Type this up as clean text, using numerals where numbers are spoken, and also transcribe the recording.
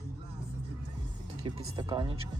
Такі підстаканечки.